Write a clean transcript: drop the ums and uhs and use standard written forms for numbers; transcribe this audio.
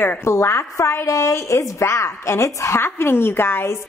Black Friday is back and it's happening, you guys.